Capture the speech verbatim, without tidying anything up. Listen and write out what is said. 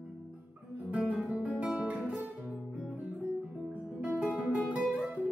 (no speech)